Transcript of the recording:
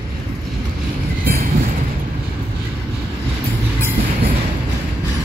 (no speech)